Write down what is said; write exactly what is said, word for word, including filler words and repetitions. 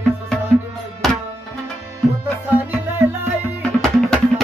ثانی مجنون۔ و ثانی لیلایی۔